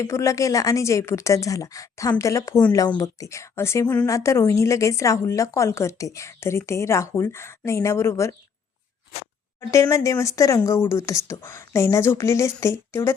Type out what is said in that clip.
जयपूरला गेला आणि जयपूरचाच झाला. थांब, त्याला फोन लावून बघते, असे म्हणून आता रोहिणी लगेच राहुलला कॉल करते. तरी ते राहुल नैनाबरोबर हॉटेलमध्ये मस्त रंग उडवत असतो. नैना झोपलेली असते. तेवढ्यात.